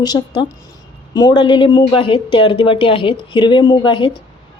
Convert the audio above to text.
शकता. मोड आलेले मूग आहेत ते अर्धी वाटी आहेत, हिरवे मूग आहेत.